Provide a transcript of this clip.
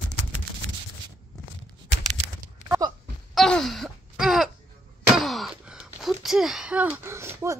What the hell? What?